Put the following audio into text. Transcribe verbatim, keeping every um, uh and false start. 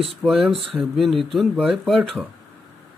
These poems have been written by Partha.